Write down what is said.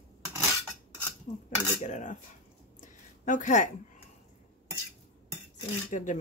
That'll be good enough. Okay. Seems good to me.